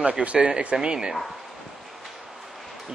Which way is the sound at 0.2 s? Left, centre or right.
Right.